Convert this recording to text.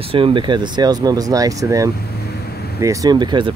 Assume because the salesman was nice to them. They assume because the